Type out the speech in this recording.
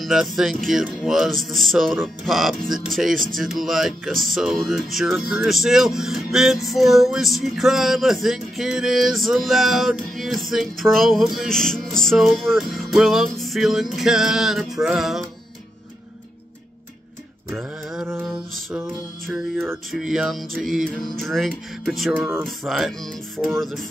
I think it was the soda pop that tasted like a soda jerker's ill. Bid for whiskey crime, I think it is allowed. You think prohibition's over? Well, I'm feeling kinda proud. Right on, soldier, you're too young to even drink, but you're fighting for the